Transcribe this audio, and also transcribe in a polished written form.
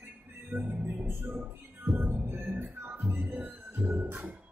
Pill you've been choking on, you better cough it up.